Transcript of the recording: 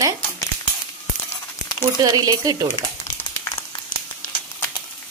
കൂട്ടുകറിയിലേക്ക് ഇട്ട് കൊടുക്കാം.